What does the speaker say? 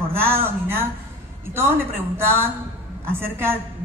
Acordado ni nada. Y todos le preguntaban acerca